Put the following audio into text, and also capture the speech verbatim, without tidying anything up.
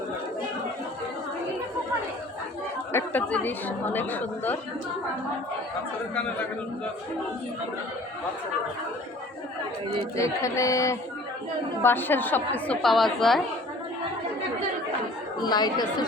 একটা জিনিস অনেক সুন্দর। এখানে বাঁশের সবকিছু পাওয়া যায়, লাইট আছে।